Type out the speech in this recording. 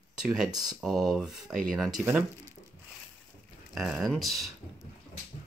Two heads of alien antivenom, and